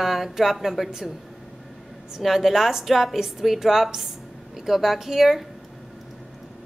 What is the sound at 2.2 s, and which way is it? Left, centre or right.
A woman's voice, centre.